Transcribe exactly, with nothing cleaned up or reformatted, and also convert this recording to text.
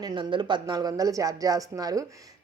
పన్నెండు వందలు పద్నాలుగు వందలు ఛార్జ్ చేస్తున్నారు.